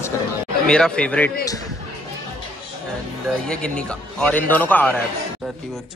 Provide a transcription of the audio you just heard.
मेरा favourite and ये गिन्नी का, और इन दोनों का आ रहा है।